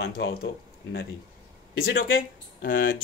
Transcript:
વાંધો આવતો નથી. Is it okay?